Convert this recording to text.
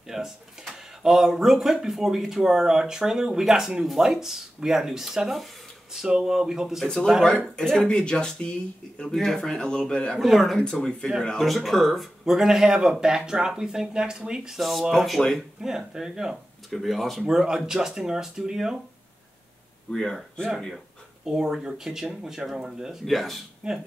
Yes. Real quick, before we get to our trailer, we got some new lights. We got a new setup. So we hope this looks It's a little better. right. It's going to be adjusty. It'll be different a little bit. We're learning. Until we figure it out. There's a curve. We're going to have a backdrop, we think, next week. So hopefully. Yeah, there you go. It's going to be awesome. We're adjusting our studio. We are. Studio. Or your kitchen, whichever one it is. Yes. Yeah.